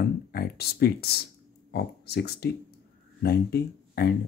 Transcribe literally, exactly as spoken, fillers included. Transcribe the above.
At speeds of sixty, ninety and.